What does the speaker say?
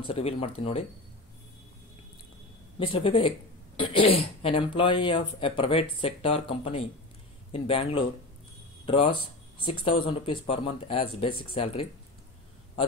Reveal ಮಾಡ್ತೀನಿ ನೋಡಿ. Mister Vivek, an employee of a private sector company in Bangalore, draws ₹6,000 per month as basic salary.